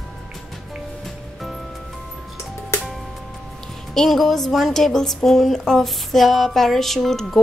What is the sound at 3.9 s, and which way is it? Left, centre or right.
Child singing, centre.